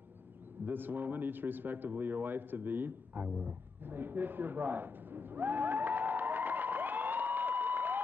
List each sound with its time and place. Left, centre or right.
0.7 s a man's voice: right